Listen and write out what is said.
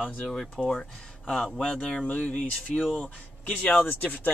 Auxiliary port, weather, movies, fuel. Gives you all this different things.